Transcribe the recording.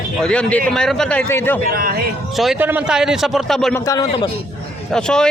O yun, dito mayroon pa tayo dito. So ito naman tayo dito sa portable. Magkano ito, boss? So